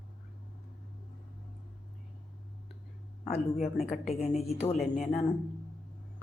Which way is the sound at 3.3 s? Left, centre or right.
Left.